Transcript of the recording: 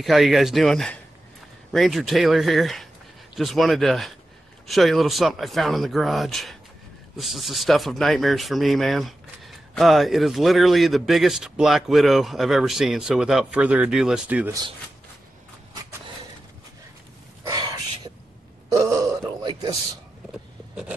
How you guys doing? Ranger Taylor here. Just wanted to show you a little something I found in the garage. This is the stuff of nightmares for me, man. It is literally the biggest black widow I've ever seen. So without further ado, let's do this. Oh, shit. Oh, I don't like this.